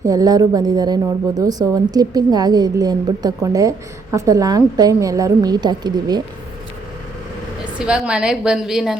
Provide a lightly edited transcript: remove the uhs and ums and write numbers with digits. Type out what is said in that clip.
ಎಲ್ಲರೂ ಬಂದಿದ್ದಾರೆ ನೋಡ್ಬೋದು. ಸೊ ಒಂದು ಕ್ಲಿಪ್ಪಿಂಗ್ ಹಾಗೆ ಇರಲಿ ಅಂದ್ಬಿಟ್ಟು ತಗೊಂಡೆ. After long time ಎಲ್ಲರೂ ಮೀಟ್ ಹಾಕಿದ್ದೀವಿ. ಎಸ್, ಇವಾಗ ಮನೆಗೆ ಬಂದ್ವಿ. ನಾನು.